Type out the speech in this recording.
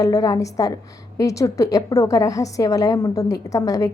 రాణిస్తారు. వీరి చుట్టూ ఎప్పుడూ ఒక రహస్య వలయం ఉంటుంది. తమ.